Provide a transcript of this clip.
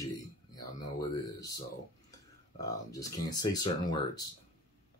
Y'all know what it is. So just can't say certain words.